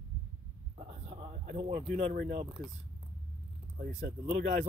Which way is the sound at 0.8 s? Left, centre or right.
Right.